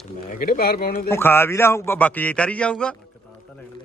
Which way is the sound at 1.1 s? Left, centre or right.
Centre.